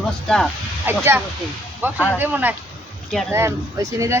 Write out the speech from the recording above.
অবস্থা। আচ্ছা, বক্স দেবো না। ওই চিনি।